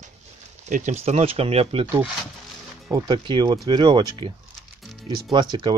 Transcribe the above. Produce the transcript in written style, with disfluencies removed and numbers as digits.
Этим станочком я плету вот такие вот веревочки из пластиковых.